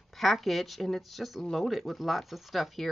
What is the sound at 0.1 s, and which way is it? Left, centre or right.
Speech, centre.